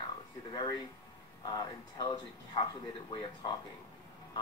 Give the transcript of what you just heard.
He had a very intelligent, calculated way of talking.